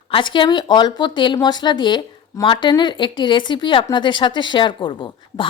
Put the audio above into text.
আজকে আমি অল্প তেল মশলা দিয়ে মাটনের একটি রেসিপি আপনাদের সাথে শেয়ার করব।